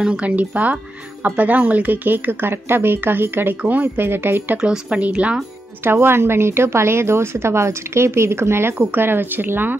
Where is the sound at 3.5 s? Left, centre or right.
Right.